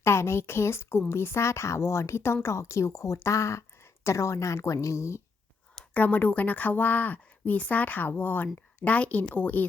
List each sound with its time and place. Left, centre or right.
0.0 s a woman's voice: left
5.9 s a woman's voice: left